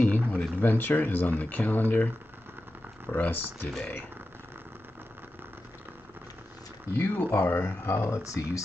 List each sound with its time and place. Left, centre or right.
0.0 s a sound: left
0.6 s speech: left
3.1 s speech: left
6.9 s speech: left
7.9 s speech: left